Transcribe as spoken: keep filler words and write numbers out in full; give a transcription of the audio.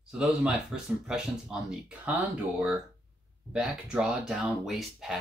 So those are my first impressions on the Condor Back Drawdown Waist Pack.